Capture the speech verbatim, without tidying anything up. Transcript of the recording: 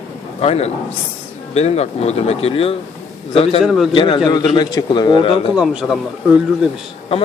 Aynen. Benim de aklıma öldürmek geliyor. Zaten Tabii canım, öldürmek yani. genelde Öldürmek için kullanıyorlar herhalde. Oradan Kullanmış adamlar. Öldür demiş. Ama.